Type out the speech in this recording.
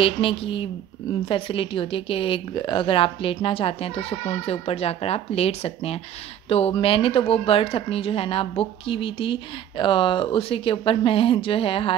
लेटने की फैसिलिटी होती है कि एक अगर आप लेटना चाहते हैं तो सुकून से ऊपर जाकर आप लेट सकते हैं। तो मैंने तो वो बर्थ अपनी जो है ना बुक की हुई थी, उसी के ऊपर मैं जो है।